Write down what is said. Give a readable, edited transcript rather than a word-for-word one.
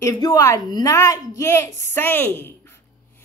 If you are not yet saved,